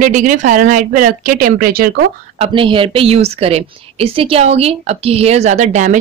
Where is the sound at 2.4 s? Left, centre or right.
Centre.